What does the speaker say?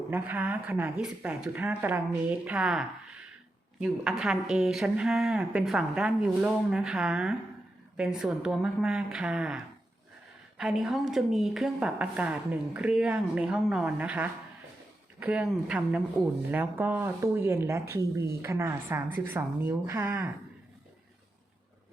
นะคะ ขนาด 28.5 ตารางเมตรค่ะ อยู่อาคาร A ชั้น 5 เป็นฝั่งด้านวิวโล่งนะคะ เป็นส่วนตัวมากๆค่ะ ภายในห้องจะมีเครื่องปรับอากาศหนึ่งเครื่องในห้องนอนนะคะ เครื่องทำน้ำอุ่นแล้วก็ตู้เย็นและทีวีขนาด 32 นิ้วค่ะ